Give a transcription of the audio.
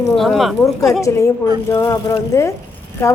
முறுக்கு அச்சுலையும் புழிஞ்சோம். அப்புறம் வந்து.